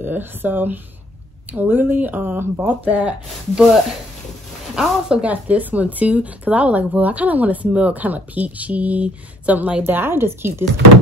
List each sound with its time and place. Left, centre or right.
0.0 s speech: right
4.7 s a woman's voice: centre
5.2 s speech: right
9.8 s speech: right